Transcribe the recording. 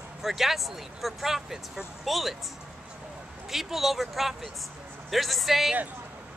For gasoline, for profits, for bullets. People over profits. There's a saying.